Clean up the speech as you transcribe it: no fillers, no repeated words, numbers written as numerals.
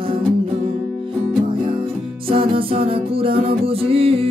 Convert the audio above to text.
आउन माया साना साना कुरा नबुझी।